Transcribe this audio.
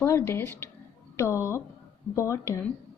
Furthest, top, bottom.